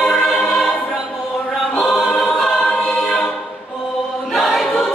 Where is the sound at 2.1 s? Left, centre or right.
Centre.